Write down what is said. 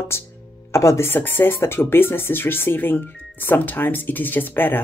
About the success that your business is receiving. Sometimes it is just better.